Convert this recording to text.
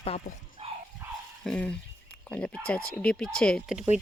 பார்ப்போம். கொஞ்சம் பிச்சாச்சு. இப்படியே பிச்சு எடுத்துகிட்டு போயிட்டு.